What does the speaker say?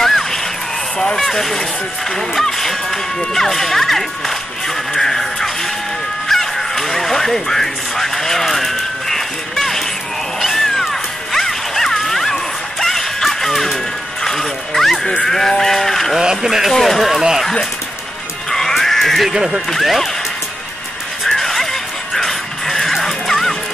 Sidestepping 6-3. Okay. Oh, it's gonna hurt a lot. Is it gonna hurt to death?